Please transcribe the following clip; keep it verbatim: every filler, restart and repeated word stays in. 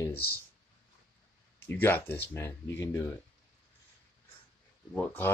Is. You got this, man. You can do it. What